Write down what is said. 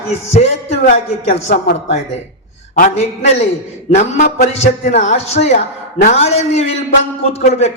ಸೇತುವೆಯಾಗಿ ಕೆಲಸ ಮಾಡ್ತಾ ಇದೆ. ಆ ನಿಟ್ಟಿನಲ್ಲಿ ನಮ್ಮ ಪರಿಷತ್ತಿನ ಆಶ್ರಯ ನಾಳೆ ನೀವು ಇಲ್ಲಿ ಬಂದು ಕೂತ್ಕೊಳ್ಬೇಕು.